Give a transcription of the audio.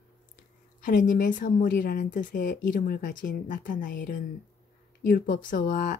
하느님의 선물이라는 뜻의 이름을 가진 나타나엘은 율법서와